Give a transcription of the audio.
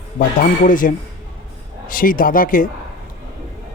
বা দান করেছেন, সেই দাদাকে।